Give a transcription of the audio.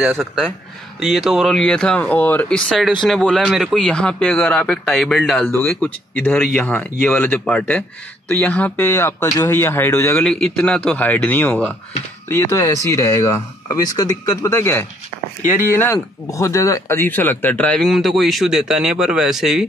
जा सकता है। तो ये तो ओवरऑल ये था। और इस साइड उसने बोला है मेरे को, यहाँ पे अगर आप एक टाई बेल्ट डाल दोगे कुछ इधर, यहाँ ये वाला जो पार्ट है, तो यहाँ पे आपका जो है ये हाइड हो जाएगा, लेकिन इतना तो हाइड नहीं होगा, तो ये तो ऐसे ही रहेगा। अब इसका दिक्कत पता क्या है यार, ये ना बहुत ज़्यादा अजीब सा लगता है ड्राइविंग में, तो कोई इशू देता नहीं है, पर वैसे ही।